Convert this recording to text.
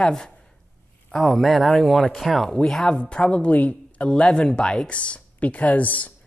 Have, oh man, I don't even want to count. We have probably 11 bikes because